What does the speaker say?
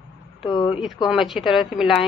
तो इसको हम अच्छी तरह से मिलाएं।